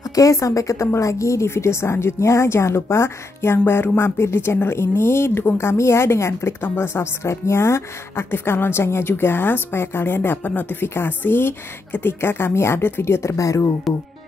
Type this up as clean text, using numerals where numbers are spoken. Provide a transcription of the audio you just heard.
Oke, sampai ketemu lagi di video selanjutnya. Jangan lupa yang baru mampir di channel ini, dukung kami ya dengan klik tombol subscribe-nya, aktifkan loncengnya juga supaya kalian dapat notifikasi ketika kami update video terbaru.